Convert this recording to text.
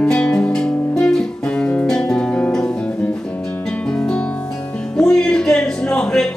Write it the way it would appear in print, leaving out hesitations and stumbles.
Wilkens nos